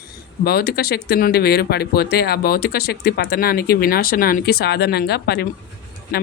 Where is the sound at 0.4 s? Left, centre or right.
Left.